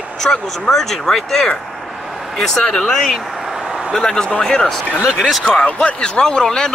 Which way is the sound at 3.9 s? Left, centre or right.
Centre.